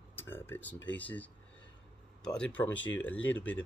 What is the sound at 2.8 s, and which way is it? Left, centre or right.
Speech, left.